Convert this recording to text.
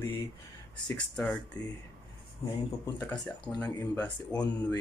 6:30. Ngayon pupunta kasi ako ng embassy on way.